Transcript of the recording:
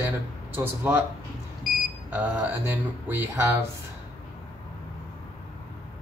Standard source of light. And then we have